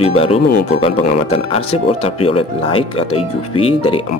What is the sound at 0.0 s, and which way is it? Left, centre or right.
Speech, centre.